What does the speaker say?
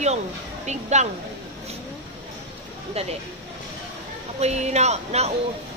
Yung Big Bang. Dali. Ako'y na.